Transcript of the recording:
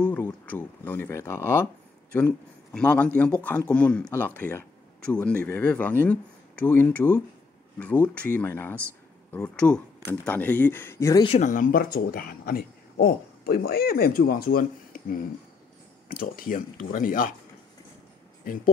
Root 2 lo ni ve ta a. Chuan a hma kan tih ang bawk khan common a lak thei a, 2 an neih ve ve vangin 2 into root 3 minus root 2 kan ti ta a ni. Hei hi irrational number chawh dan a ni. Aw, pawimawh em em chuvang chuan chawh thiam tur a ni a. Engpawh.